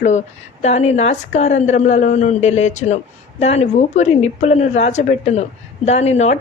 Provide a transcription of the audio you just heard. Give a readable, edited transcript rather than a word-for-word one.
దాని నాసికారంధ్రములలో నుండి లేచును. దాని ఊపిరి నిప్పులను రాజబెట్టును. దాని నోట.